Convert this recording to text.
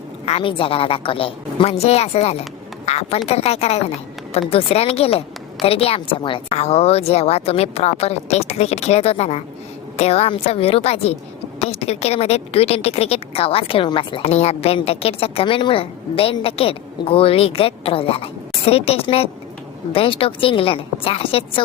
आम्ही जगाला दाखवले. म्हणजे असं झालं, आपण तर काय करायचं नाही, पण दुसऱ्याने गेलं तरी ते आमच्यामुळेच. अहो, जेव्हा तुम्ही proper taste cricket खेळत होता ना, तेव्हा आमचा विरूपाजी टेस्ट क्रिकेटमध्ये T20 cricket कवाच खेळून बसला आणि या बेन डकेटच्या कमेंटमुळे बेन डकेट गोळीगत ट्रोल झालाय. दुसरी टेस्ट मॅच बेन स्टोक्सची इंग्लंड 400.